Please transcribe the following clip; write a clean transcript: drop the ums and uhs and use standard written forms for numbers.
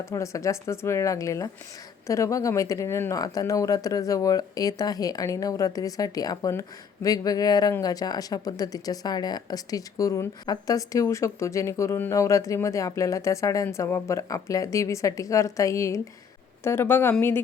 थोडासा जास्तच वेळ लागलेला. तर बघा मैत्रिणींनो, आता नवरात्र जवळ येत आहे आणि नवरात्रीसाठी आपण वेगवेगळ्या रंगाच्या अशा पद्धतीच्या साड्या स्टिच करून आत्ताच ठेवू शकतो, जेणेकरून नवरात्रीमध्ये आपल्याला त्या साड्यांचा वापर आपल्या देवीसाठी करता येईल. तर बघा, मी.